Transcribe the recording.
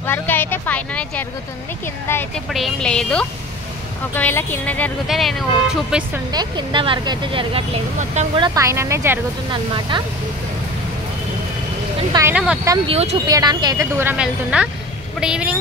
Work అయితే పైననే జరుగుతుంది, కింద అయితే ఇప్పుడు ఏం లేదు. ఒకవేళ కింద జరిగితే నేను చూపిస్తుంటే, కింద వర్క్ అయితే జరగట్లేదు, మొత్తం కూడా పైననే జరుగుతుంది అనమాట. నేను పైన మొత్తం వ్యూ చూపించడానికి అయితే దూరం వెళ్తున్నా. ఇప్పుడు ఈవినింగ్.